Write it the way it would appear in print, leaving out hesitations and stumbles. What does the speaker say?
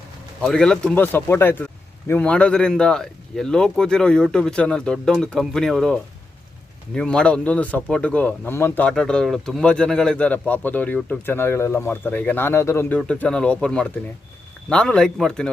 ಅವರಿಗೆಲ್ಲ ತುಂಬ ಸಪೋರ್ಟ್ ಆಯ್ತದೆ. ನೀವು ಮಾಡೋದ್ರಿಂದ ಎಲ್ಲೋ ಕೂತಿರೋ ಯೂಟ್ಯೂಬ್ ಚಾನಲ್ ದೊಡ್ಡ ಒಂದು ಕಂಪ್ನಿಯವರು ನೀವು ಮಾಡೋ ಒಂದೊಂದು ಸಪೋರ್ಟ್ಗೂ ನಮ್ಮಂಥ ಆಟೋ ಡ್ರೈವರ್ಗಳು ತುಂಬ ಜನಗಳಿದ್ದಾರೆ ಪಾಪದವರು ಯೂಟ್ಯೂಬ್ ಚಾನಲ್ಗಳೆಲ್ಲ ಮಾಡ್ತಾರೆ. ಈಗ ನಾನಾದರೂ ಒಂದು YouTube channel open ಮಾಡ್ತೀನಿ, ನಾನು ಲೈಕ್ ಮಾಡ್ತೀನಿ.